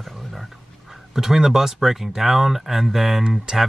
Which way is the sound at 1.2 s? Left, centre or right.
Centre.